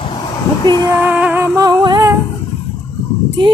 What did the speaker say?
Obiara ma.